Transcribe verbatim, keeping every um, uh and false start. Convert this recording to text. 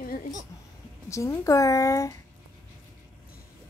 Jinger.